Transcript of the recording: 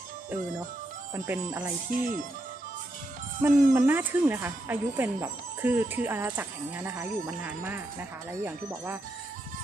เออเนาะมันเป็นอะไรที่ มันน่าทึ่งนะคะ อายุเป็นแบบคืออาณาจักรแห่งเนี้ยนะคะ อยู่มานานมากนะคะ และอย่างที่บอกว่า